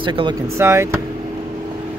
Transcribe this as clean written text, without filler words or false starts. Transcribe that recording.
Take a look inside.